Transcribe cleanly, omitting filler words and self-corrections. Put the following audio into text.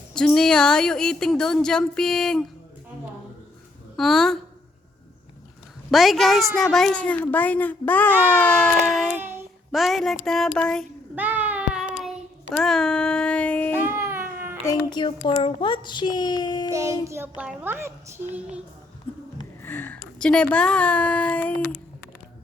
Junia, you eating, don't jumping. Huh? Bye guys na, bye na, bye na, bye. Bye like that, bye. Bye. Bye. Bye. Thank you for watching. Thank you for watching. Junay, bye.